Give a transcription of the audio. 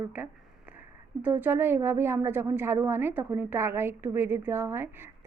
তো চলো এভাবেই আমরা যখন ঝাড়ু আনে তখন একটু আগায় একটু বেঁধে দেওয়া হয়।